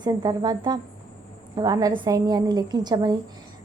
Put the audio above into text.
తర్వాత వానర సైన్యాన్ని లెక్కించమని.